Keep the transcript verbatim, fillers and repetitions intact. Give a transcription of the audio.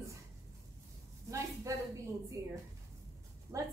Nice bed of beans here. Let's